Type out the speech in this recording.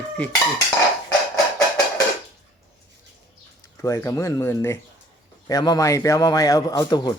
พี่ ถ้วยก็มื่นๆ เด้ ไปเอามาใหม่ ไปเอามาใหม่ เอาตัวพุ้น